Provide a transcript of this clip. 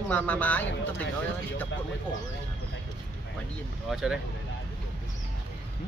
Mà anh không tập đỉnh đâu, chỉ tập cuộn mỗi cổ thôi. Phải điên. Rồi chơi đây.